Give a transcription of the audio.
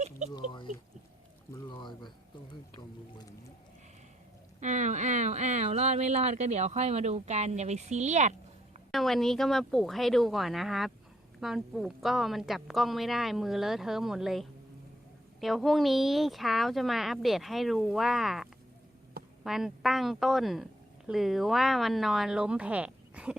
มันลอย มันลอยไป ต้องให้จมลงไปอย่างนี้ อ้าวอ้าวอ้าวรอดไม่รอดก็เดี๋ยวค่อยมาดูกัน อย่าไปซีเรียส วันนี้ก็มาปลูกให้ดูก่อนนะครับ ตอนปลูกก็มันจับกล้องไม่ได้มือเลอะเทอะหมดเลย เดี๋ยวพรุ่งนี้เช้าจะมาอัปเดตให้ดูว่า มันตั้งต้น หรือว่ามันนอนล้มแผะ